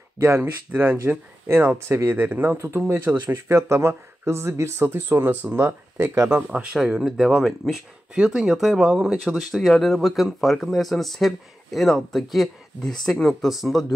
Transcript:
Gelmiş direncin en alt seviyelerinden tutunmaya çalışmış fiyat ama hızlı bir satış sonrasında tekrardan aşağı yönlü devam etmiş. Fiyatın yataya bağlamaya çalıştığı yerlere bakın. Farkındaysanız hep en alttaki destek noktasında.